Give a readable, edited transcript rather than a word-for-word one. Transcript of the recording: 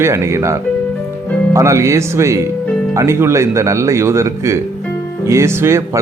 அணுகினார். ஆனால் இயேசுவை அணுகியுள்ள இந்த நல்ல யூதருக்கு இயேசுவே பல